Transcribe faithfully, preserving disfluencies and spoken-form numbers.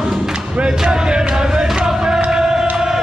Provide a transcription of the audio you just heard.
We're taking every trophy.